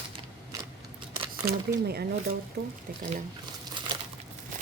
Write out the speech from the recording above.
Sabi, may ano daw to. Teka lang.